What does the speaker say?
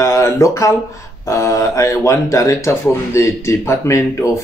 Local, one director from the Department of